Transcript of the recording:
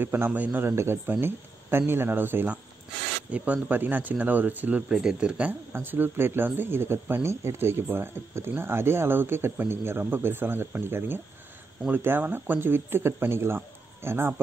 இப்போ நம்ம இன்னும் ரெண்டு கட் பண்ணி தண்ணியில் நடவு செய்யலாம். இப்போ வந்து பார்த்திங்கன்னா சின்னதாக ஒரு சில்வர் பிளேட் எடுத்திருக்கேன். அந்த சில்வர் பிளேட்டில் வந்து இதை கட் பண்ணி எடுத்து வைக்க போகிறேன். இப்போ பார்த்திங்கன்னா அதே அளவுக்கே கட் பண்ணிக்கங்க, ரொம்ப பெருசாலாம் கட் பண்ணிக்காதீங்க. உங்களுக்கு தேவைன்னா கொஞ்சம் விட்டு கட் பண்ணிக்கலாம். ஏன்னா அப்போ